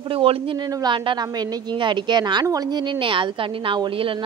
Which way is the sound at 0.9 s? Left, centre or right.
Right.